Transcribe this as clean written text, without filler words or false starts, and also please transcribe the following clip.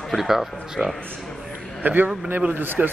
Pretty powerful. So, have you ever been able to discuss